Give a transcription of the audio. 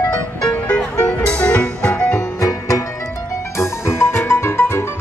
(no speech)